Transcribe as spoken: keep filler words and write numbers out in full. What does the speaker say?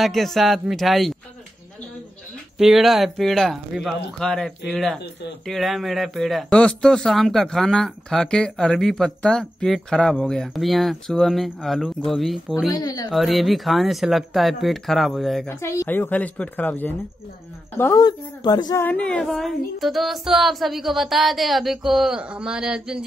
के साथ मिठाई, पेड़ा है पेड़ा, अभी बाबू खा रहे हैं पेड़ा, टेढ़ा मेढ़ा पेड़ा। दोस्तों शाम का खाना खा के अरबी पत्ता पेट खराब हो गया। अभी यहाँ सुबह में आलू गोभी पूड़ी और ये भी खाने से लगता है पेट खराब हो जाएगा। आइयो खाली पेट खराब हो जाए ना, बहुत परेशानी है भाई। तो दोस्तों आप सभी को बता दें अभी को हमारे हस्बैंड।